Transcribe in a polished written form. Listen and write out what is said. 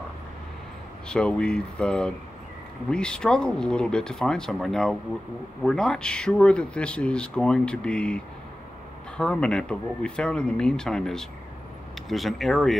So we struggled a little bit to find somewhere. Now, we're not sure that this is going to be permanent, but what we found in the meantime is there's an area.